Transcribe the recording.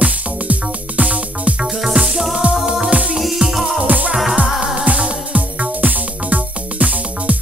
'Cause it's gonna be alright.